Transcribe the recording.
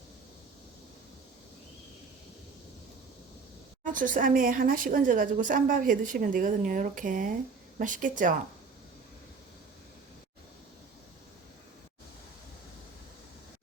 상추 쌈에 하나씩 얹어가지고 쌈밥 해 드시면 되거든요. 이렇게 맛있겠죠?